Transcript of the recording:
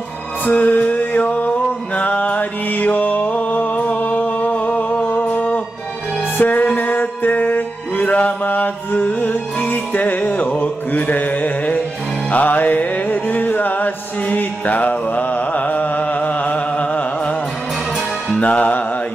強がりをせめて恨まずいておくれ。会える明日はない。